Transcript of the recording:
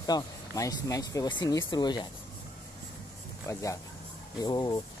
Então, mas pegou sinistro hoje, rapaziada. Eu.